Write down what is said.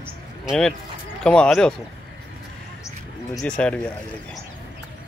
ایویں گھما دیو سو، دوجی سائیڈ وی آ جائے گی۔